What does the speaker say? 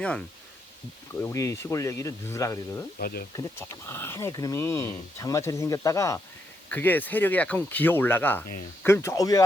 우리 시골 얘기는 느라 그러거든. 맞아요. 근데 조그만해 그놈이 장마철이 생겼다가 그게 세력이 약간 기어 올라가. 예. 그럼 저 위에.